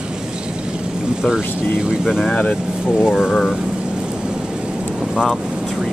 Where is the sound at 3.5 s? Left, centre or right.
Centre.